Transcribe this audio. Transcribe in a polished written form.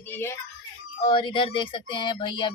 दी है। और इधर देख सकते हैं भैया।